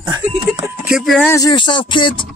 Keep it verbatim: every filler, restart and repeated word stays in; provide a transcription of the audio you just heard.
Keep your hands to yourself, kids.